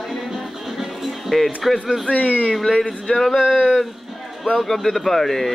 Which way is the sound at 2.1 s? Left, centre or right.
Left.